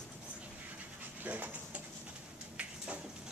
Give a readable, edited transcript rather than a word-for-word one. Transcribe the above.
Okay.